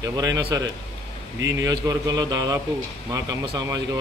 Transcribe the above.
ఎవరైనా సరే మీ నియోజకవర్గంలో దాదాపు మా కమ్మ సామాజిక